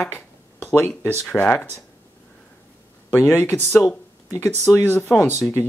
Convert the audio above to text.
Back plate is cracked, but you know, you could still use the phone. So you could